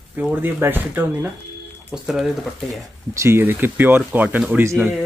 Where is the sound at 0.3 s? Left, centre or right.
Right.